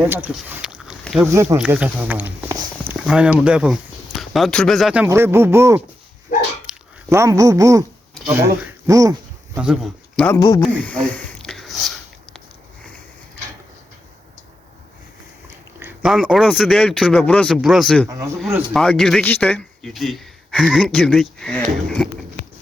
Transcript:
Gel Selçuk. Gel burada yapalım. Gel Selçuk yapalım. Aynen burada yapalım. Lan türbe zaten buraya bu. Lan bu. Bu. Yapalım. Bu. Nasıl bu? Lan bu. Hayır. Lan orası değil türbe, burası. Nasıl burası? Ha girdik işte. Girdik. Girdik. He.